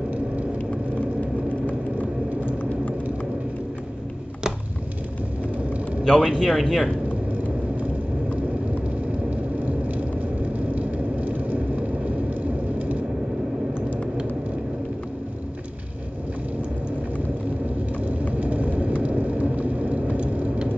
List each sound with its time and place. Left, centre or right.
5.6 s vehicle: right
6.0 s speech: centre
9.3 s vehicle: right
18.3 s vehicle: right